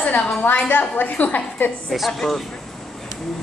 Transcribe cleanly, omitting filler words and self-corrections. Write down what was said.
Of them lined up looking like this. It's perfect.